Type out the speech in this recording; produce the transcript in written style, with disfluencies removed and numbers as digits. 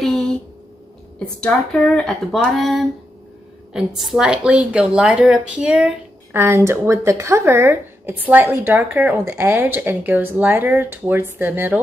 It's darker at the bottom and slightly go lighter up here. And with the cover, it's slightly darker on the edge and it goes lighter towards the middle.